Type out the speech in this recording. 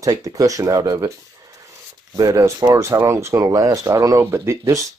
Take the cushion out of it. But as far as how long it's going to last, I don't know. But this